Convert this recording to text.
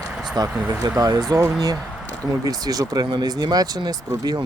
Ось так він виглядає зовні. Автомобіль свіжопригнаний з Німеччини з пробігом.